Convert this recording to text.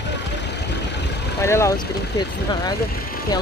Olha lá os brinquedos na água. Tem a